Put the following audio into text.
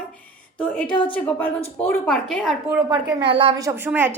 তো এটা হচ্ছে গোপালগঞ্জ পৌর পার্কে। আর পৌর পার্কের মেলা আমি সবসময়।